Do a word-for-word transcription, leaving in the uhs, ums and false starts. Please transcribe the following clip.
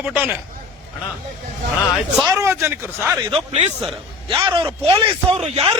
ಬಿಟ್ಟವನೆ. ಸಾರ್ವಜನಿಕರು ಸರ್ ಇದು, please sir. ಯಾರವರು? ಪೊಲೀಸ್ ಅವರು ಯಾರು?